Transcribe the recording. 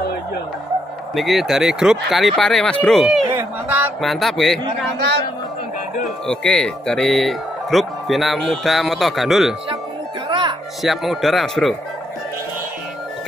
Niki dari grup Kalipare Mas Bro. Mantap. Mantap nggih. Mantap. Oke, dari grup Bina Muda Moto Gandul. Siap mengudara. Siap mengudara Mas Bro.